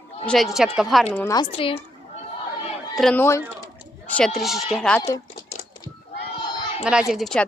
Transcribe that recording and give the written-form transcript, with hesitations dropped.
Вже дівчатка в гарному настрої. 3-0. Ще трішечки грати. Наразі в дівчат.